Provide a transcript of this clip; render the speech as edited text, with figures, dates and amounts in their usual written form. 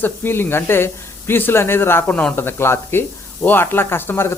Feeling అంటే పీసులు అనేది రాకుండా ఉంటుంది క్లాత్కి. అట్లా కస్టమర్కి.